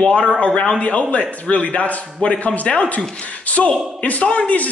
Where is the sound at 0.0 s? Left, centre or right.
Left.